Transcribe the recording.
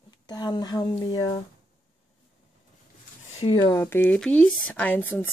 Dann haben wir für Babys 1 und